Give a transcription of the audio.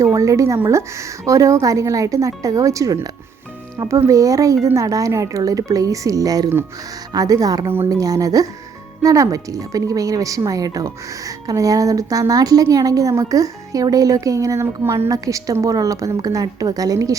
Already നമ്മൾ ഓരോ കാര്യങ്ങളായിട്ട് നട്ടൊക്കെ വെച്ചിട്ടുണ്ട്. അപ്പം വേറെ ഇത് നടാനായിട്ടുള്ളൊരു പ്ലേസ് ഇല്ലായിരുന്നു. അത് കാരണം കൊണ്ട് ഞാനത് നടാൻ പറ്റിയില്ല. അപ്പോൾ എനിക്ക് ഭയങ്കര വിഷമമായി കേട്ടോ. കാരണം ഞാനത് നാട്ടിലൊക്കെ ആണെങ്കിൽ നമുക്ക് എവിടെയെങ്കിലുമൊക്കെ ഇങ്ങനെ നമുക്ക് മണ്ണൊക്കെ ഇഷ്ടം പോലെ ഉള്ളപ്പോൾ നമുക്ക് നട്ട് വെക്കാം. എനിക്ക്.